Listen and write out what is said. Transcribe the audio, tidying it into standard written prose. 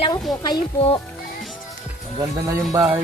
Lang po, kayo po. Ang ganda na yung bahay.